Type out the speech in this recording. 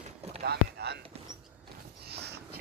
그 다음에는.